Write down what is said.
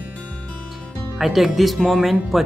I take this moment.